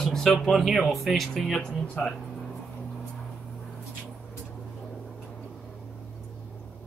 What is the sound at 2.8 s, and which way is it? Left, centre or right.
Vehicle, centre.